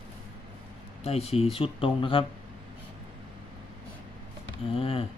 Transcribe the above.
ได้สีชุดตรงนะครับ